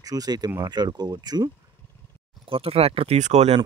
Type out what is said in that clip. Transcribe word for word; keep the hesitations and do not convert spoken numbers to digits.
చూసి అయితే మాట్లాడుకోవచ్చు. కొత్త ట్రాక్టర్ తీసుకోవాలి.